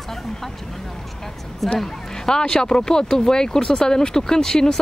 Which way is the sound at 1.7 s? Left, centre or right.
Centre.